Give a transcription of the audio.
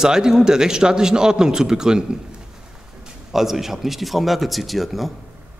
Beseitigung der rechtsstaatlichen Ordnung zu begründen. Also ich habe nicht die Frau Merkel zitiert, ne?